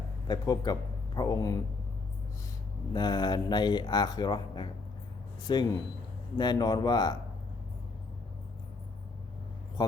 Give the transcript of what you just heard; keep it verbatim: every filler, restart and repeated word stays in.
ไปพบกับพระองค์ ในอาคิเราะห์นะครับ ซึ่งแน่นอนว่า ความ